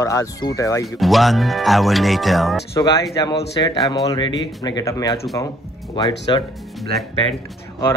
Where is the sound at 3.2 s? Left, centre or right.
Centre.